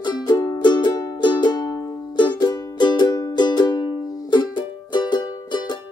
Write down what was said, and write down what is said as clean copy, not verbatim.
(no speech)